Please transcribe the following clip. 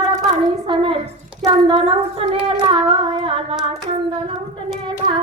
पाणी सनट, चंदन उठणे लावायाला, चंदन उठणे.